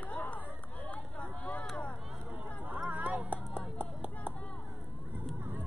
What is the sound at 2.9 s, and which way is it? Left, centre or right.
Music, right.